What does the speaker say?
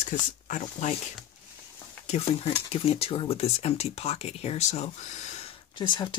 Because I don't like giving it to her with this empty pocket here, so just have to.